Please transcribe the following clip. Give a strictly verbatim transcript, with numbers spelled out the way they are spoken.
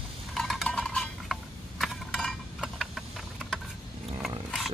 All right, so.